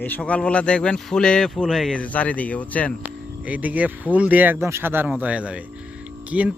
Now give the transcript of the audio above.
এই সকালবেলা দেখবেন ফুলে ফুল হয়ে গেছে চারিদিকে, বুঝছেন? এইদিকে ফুল দিয়ে একদম সাদার মতো হয়ে যাবে। কিন্তু।